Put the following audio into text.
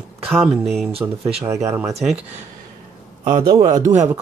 common names on the fish I got in my tank. Though I do have a